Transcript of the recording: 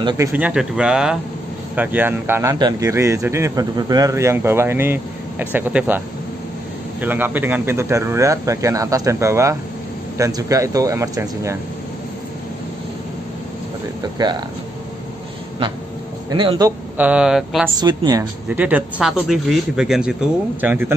Untuk TV-nya ada dua, bagian kanan dan kiri. Jadi ini benar-benar yang bawah ini eksekutif lah. Dilengkapi dengan pintu darurat bagian atas dan bawah, dan juga itu emergensinya. Seperti itu kan. Nah, ini untuk kelas suite-nya. Jadi ada satu TV di bagian situ, jangan ditendang.